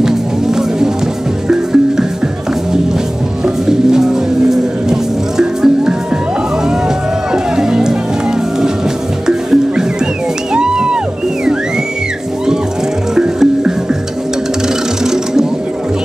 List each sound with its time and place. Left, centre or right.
1.5 s music: centre
3.4 s music: centre
7.5 s music: centre
9.3 s music: centre
13.1 s music: centre